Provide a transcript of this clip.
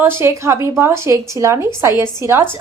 Sheikh Habiba, Sheikh Jilani, Syed Siraj,